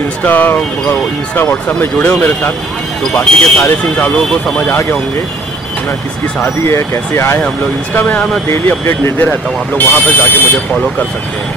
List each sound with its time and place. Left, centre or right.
0.2 s speech: left
3.3 s speech: centre
4.6 s speech: left
6.6 s speech: left
7.3 s speech: left
8.5 s speech: left
9.2 s speech: centre
9.8 s speech: left